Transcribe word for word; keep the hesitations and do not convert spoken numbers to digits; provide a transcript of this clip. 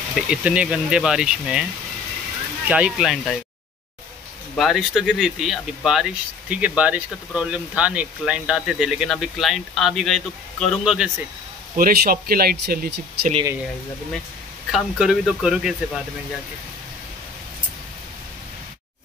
अभी इतने गंदे बारिश में क्या ही क्लाइंट आएगा। बारिश तो गिर रही थी अभी, बारिश ठीक है, बारिश का तो प्रॉब्लम था नहीं, क्लाइंट आते थे, लेकिन अभी क्लाइंट आ भी गए तो करूँगा कैसे? पूरे शॉप की लाइट चली चली गई है। अभी मैं काम करूँ भी तो करूँ कैसे बाद में जाके।